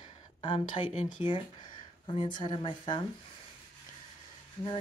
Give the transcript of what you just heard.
Tight in here on the inside of my thumb. I'm gonna